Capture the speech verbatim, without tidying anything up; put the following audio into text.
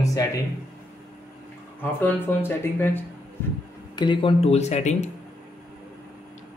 Setting. After on phone setting friends, click on tool setting.